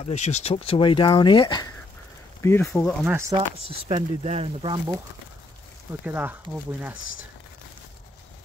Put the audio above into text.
That's just tucked away down here. Beautiful little nest that, suspended there in the bramble. Look at that lovely nest.